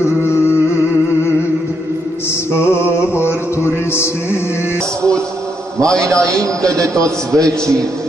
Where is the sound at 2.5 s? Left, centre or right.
Left.